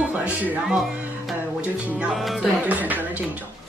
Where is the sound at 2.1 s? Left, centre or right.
Centre.